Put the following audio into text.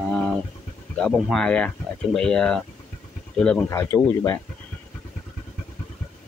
Gỡ bông hoa ra và chuẩn bị đưa lên bàn thờ chú của chú bạn.